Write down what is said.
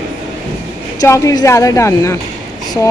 Chocolate ज़्यादा डालना।